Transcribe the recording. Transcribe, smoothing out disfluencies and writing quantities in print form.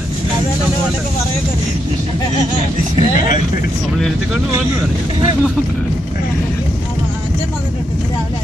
അതല്ലേ പറയുന്നത്. നമ്മൾ ഇരുത്തിക്കൊണ്ട് പോകുന്നു പറയാം. അച്ഛൻ വന്നിട്ടുണ്ട് ഇന്ന് രാവിലെ.